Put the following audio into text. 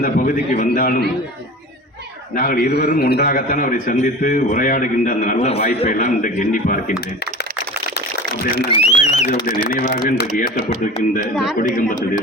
இந்த பகுதிக்கு வந்தாலும் நாங்கள் இருவரும் ஒன்றாகத்தான் அவரை சந்தித்து உரையாடுகின்ற அந்த நல்ல வாய்ப்பை எல்லாம் இன்றைக்கு எண்ணி பார்க்கின்றேன். அப்படி அந்த துரைராஜாவுடைய நினைவாக இன்றைக்கு ஏற்றப்பட்டிருக்கின்ற இந்த கொடிக்கம்பத்தில்.